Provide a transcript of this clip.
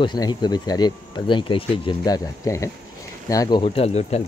नहीं तो बेचारे पता नहीं कैसे जिंदा रहते हैं। यहाँ के होटल वोटल।